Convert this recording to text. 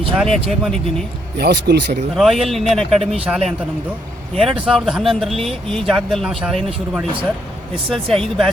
ಶಾಲೆಯ ಚೇರ್ಮನ್ ಇದ್ದೀನಿ. ಯಾವ ಸ್ಕೂಲ್ ಸರ್ ಇದು? Royal Indian academy ಶಾಲೆ ಅಂತ ನಮ್ಮದು. 2011ರಲ್ಲಿ ಈ ಜಾಗದಲ್ಲಿ ನಾವು ಶಾಲೆಯನ್ನು ಶುರು ಮಾಡಿದ್ವಿ ಸರ್. SLC 5 batch.